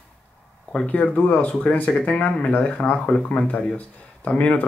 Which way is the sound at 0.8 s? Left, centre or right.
Left.